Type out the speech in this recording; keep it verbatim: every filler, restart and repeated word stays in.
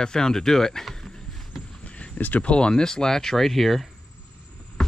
I found to do it is to pull on this latch right here.